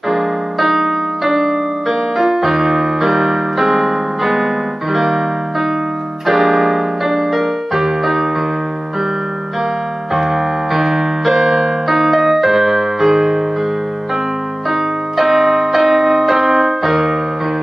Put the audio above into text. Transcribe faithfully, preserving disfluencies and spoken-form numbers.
(no speech)